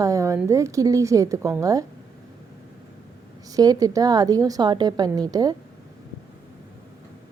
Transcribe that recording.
வந்து கிள்ளி சேர்த்துக்கோங்க. சேர்த்துட்டு அதையும் சாட்டே பண்ணிவிட்டு.